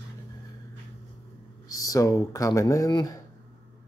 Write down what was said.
So coming in,